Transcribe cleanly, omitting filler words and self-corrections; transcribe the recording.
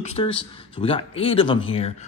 Loopsters. So we got 8 of them here.